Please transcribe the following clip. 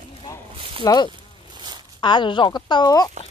Lawv av zom zom ko taw.